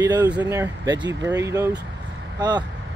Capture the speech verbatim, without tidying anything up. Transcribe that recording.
Burritos in there, veggie burritos. Uh,